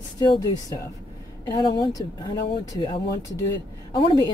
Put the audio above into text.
Still do stuff. And I don't want to. I want to do it. I want to be